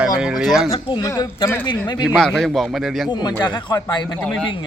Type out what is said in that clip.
ไม่ได้เลี้ยง ถ้ากุ้งมันก็จะไม่วิ่งไม่วิ่ง พี่มาศเขายังบอกไม่ได้เลี้ยง กุ้งมันจะ เลย ค่อยๆไปมันจะไม่วิ่ง